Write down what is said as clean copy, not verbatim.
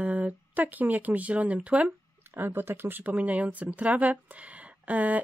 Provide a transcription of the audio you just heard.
Takim jakimś zielonym tłem, albo takim przypominającym trawę.